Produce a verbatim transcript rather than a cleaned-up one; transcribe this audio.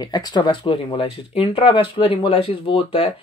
Extravascular haemolysis. Intravascular haemolysis वो होता है।